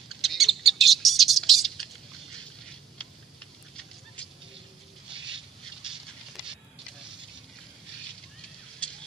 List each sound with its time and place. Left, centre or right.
0.1 s bird: centre
4.2 s goose: centre
8.8 s fire: centre